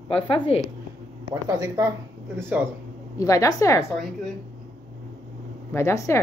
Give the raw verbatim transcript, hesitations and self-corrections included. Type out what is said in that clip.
Pode fazer. Pode fazer que tá deliciosa. E vai dar certo. Faça aí que... Vai dar certo.